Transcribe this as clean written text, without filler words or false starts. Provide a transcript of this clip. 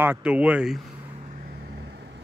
Locked away.